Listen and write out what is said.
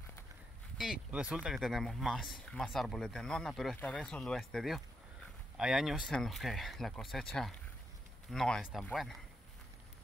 Y resulta que tenemos más árboles de anona, pero esta vez solo este dio. Hay años en los que la cosecha no es tan buena.